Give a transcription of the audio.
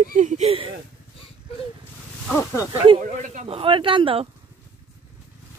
ওটা টান দাও।